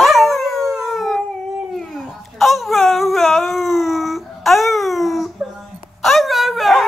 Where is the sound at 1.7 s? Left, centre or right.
Centre.